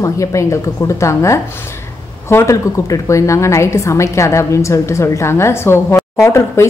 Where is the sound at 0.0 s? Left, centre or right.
Left.